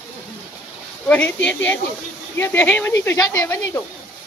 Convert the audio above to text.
او هيتي هيتي هيتي. اهو بيهي وڃي ٿو، ڇا ٿئي وڃي ٿو.